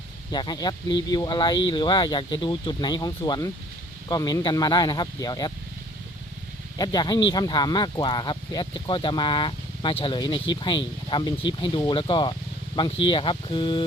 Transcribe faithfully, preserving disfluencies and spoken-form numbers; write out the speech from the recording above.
อยากให้แอดรีวิวอะไรหรือว่าอยากจะดูจุดไหนของสวน ก็เม้นต์กันมาได้นะครับ เดี๋ยวแอด แอดอยากให้มีคำถามมากกว่าครับแอดก็จะมามาเฉลยในคลิปให้ทำเป็นคลิปให้ดูแล้วก็บางทีอะครับคือ